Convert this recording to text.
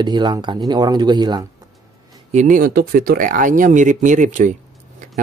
Dihilangkan. Ini orang juga hilang. Ini untuk fitur AI-nya mirip-mirip cuy. Nah,